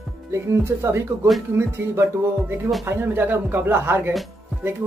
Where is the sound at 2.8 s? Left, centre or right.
Right.